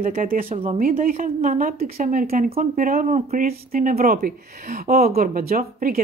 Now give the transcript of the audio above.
Δεκαετίας 70 είχαν την ανάπτυξη αμερικανικών πυραύλων Κρουίζ στην Ευρώπη. Ο Γκορμπατσόφ βρήκε.